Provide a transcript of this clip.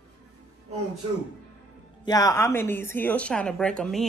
On you. Y'all, I'm in these heels trying to break them in.